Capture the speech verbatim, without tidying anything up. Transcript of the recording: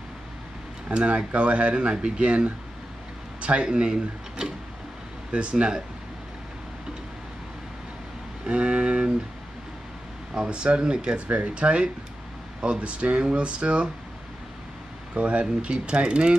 And then I go ahead and I begin tightening this nut. And all of a sudden it gets very tight. Hold the steering wheel still. Go ahead and keep tightening.